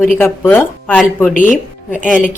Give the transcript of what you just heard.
1 cup പാൽപ്പൊടി, ഏലക്ക.